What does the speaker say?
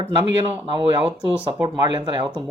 But ನಮಗೇನು, ನಾವು ಯಾವತ್ತೂ ಸಪೋರ್ಟ್ ಮಾಡಲಿ ಅಂತ ಯಾವತ್ತೂ.